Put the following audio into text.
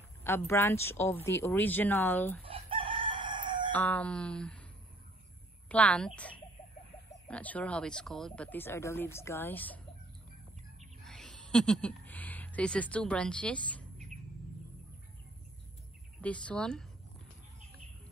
A branch of the original plant. I'm not sure how it's called, but these are the leaves, guys. So it's just two branches. This one.